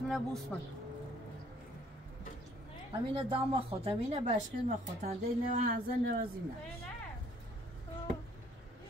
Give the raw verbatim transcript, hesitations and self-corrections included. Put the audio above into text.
نه بوس مکن. همینه دام خود، همینه بشکیل خود، هنده نه هنزه نه وزینه.